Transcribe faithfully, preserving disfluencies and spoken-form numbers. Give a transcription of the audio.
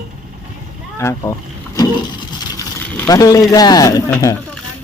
આંખો પલ્લી જાય.